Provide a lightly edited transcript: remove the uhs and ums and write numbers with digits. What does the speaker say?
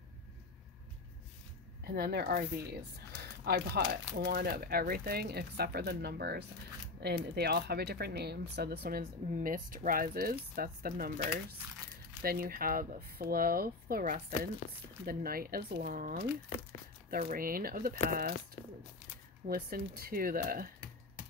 And then there are these. I bought one of everything except for the numbers, and they all have a different name. So this one is Mist Rises. That's the numbers. Then you have Flow Fluorescence, The Night is Long, The Rain of the Past, Listen to the